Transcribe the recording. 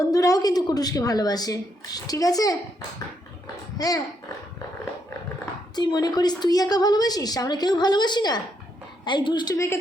বন্ধুরাও কিন্তু কুটুসকে ভালোবাসে, ঠিক আছে? হ্যাঁ, তুই মনে করিস তুই একা ভালোবাসিস, আমরা কেউ ভালোবাসি না? এই দুষ্টু মেয়েকে।